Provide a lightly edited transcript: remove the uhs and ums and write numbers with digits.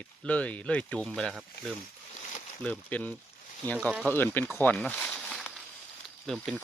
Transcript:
เลยจูมไปแล้วครับ เริ่มเป็นอิหยังก็เขาเอิ่นเป็นคอนเนาะ เริ่มเป็น